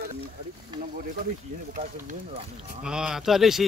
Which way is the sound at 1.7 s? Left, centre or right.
Right.